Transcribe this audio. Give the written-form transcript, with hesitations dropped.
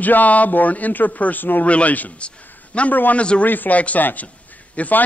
Job or in interpersonal relations. Number one is a reflex action. If I